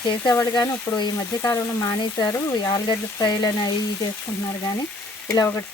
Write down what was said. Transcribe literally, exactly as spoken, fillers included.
చేసేవాళ్ళు కానీ ఇప్పుడు ఈ మధ్యకాలంలో మానేశారు. ఈ ఆలుగడ్డల ఫ్రైలు అని అవి ఇవి చేసుకుంటున్నారు. కానీ ఇలా ఒకటి.